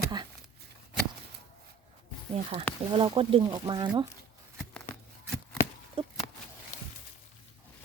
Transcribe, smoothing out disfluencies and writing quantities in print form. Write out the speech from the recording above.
ค่ะ เนี่ยค่ะ แล้วเราก็ดึงออกมาเนาะ อึ๊บ